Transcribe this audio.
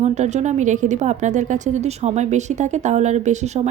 ঘন্টার জন্য আমি রেখে দিব। আপনাদের কাছে যদি সময় বেশি থাকে তাহলে আর বেশি সময়।